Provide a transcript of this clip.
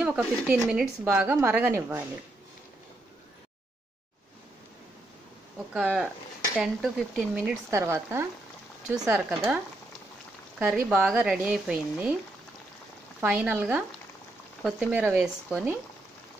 ఒక 15 మినిట్స్ బాగా మరగనివ్వాలి. ఒక 10 to 15 minutes తర్వాత చూసారు కదా, కర్రీ బాగా రెడీ అయిపోయింది. ఫైనల్గా కొత్తిమీర వేసుకొని.